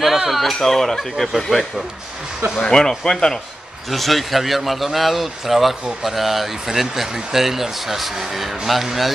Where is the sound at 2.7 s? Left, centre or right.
Centre.